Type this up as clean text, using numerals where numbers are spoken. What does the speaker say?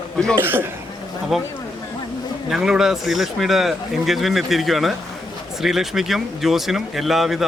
അപ്പം ഞങ്ങളിവിടെ ശ്രീലക്ഷ്മിയുടെ എൻഗേജ്മെൻറ്റിന് എത്തിയിരിക്കുകയാണ്. ശ്രീലക്ഷ്മിക്കും ജോസിനും എല്ലാവിധ